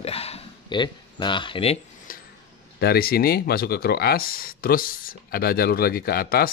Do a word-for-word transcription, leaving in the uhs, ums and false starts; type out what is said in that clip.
Ya, oke. Nah, ini dari sini masuk ke Kroas, terus ada jalur lagi ke atas.